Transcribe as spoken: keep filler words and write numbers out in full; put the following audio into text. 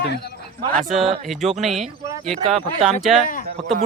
तुम्ही. असं हे जोक नाही आहे. एका फक्त आमच्या फक्त.